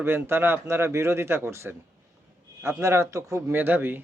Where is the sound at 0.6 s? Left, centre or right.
Right.